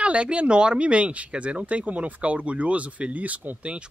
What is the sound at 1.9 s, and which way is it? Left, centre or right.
Speech, right.